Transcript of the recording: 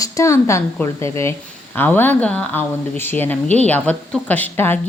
ಕಷ್ಟ ಅಂತ ಅಂದ್ಕೊಳ್ತೇವೆ, ಆವಾಗ ಆ ಒಂದು ವಿಷಯ ನಮಗೆ ಯಾವತ್ತೂ ಕಷ್ಟ ಆಗಿ.